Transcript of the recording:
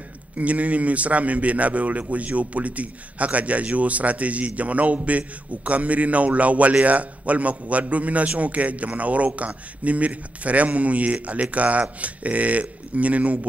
Ɲinini min sira min bɛ yen n'a bɛ wele ko géopolitique, hakaja géostratégie, jamanaw bɛ u ka miirinaw lawaleya walima k'u ka domination kɛ jamana wɛrɛw kan ni fɛɛrɛ minnu ye, ale ka ɲininiw.